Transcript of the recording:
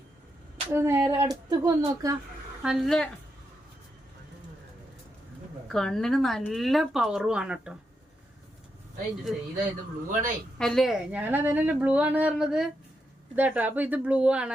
ഇത് നേരെ അടുത്തേക്ക് വന്ന് നോക്കാം. നല്ല കണ്ണിന് നല്ല പവറുമാണ് കേട്ടോ. അല്ലേ? ഞാനതന്നല്ലേ ബ്ലൂ ആണ് പറഞ്ഞത്. ഇതാട്ടോ. അപ്പൊ ഇത് ബ്ലൂ ആണ്.